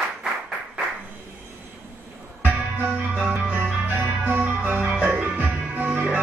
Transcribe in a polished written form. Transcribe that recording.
(no speech)